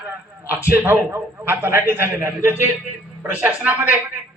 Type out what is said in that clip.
अक्षय भाऊ हा तलाठी झालेला आहे. म्हणजे जे प्रशासनामध्ये.